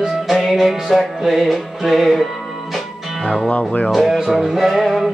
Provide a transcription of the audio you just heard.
Ain't exactly clear. A lovely old There's a man.